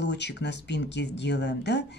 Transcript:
Уголочек на спинке сделаем, да?